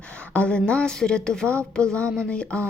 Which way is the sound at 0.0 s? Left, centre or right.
Left.